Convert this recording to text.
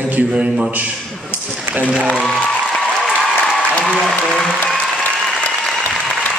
Thank you very much. And I'll be out there.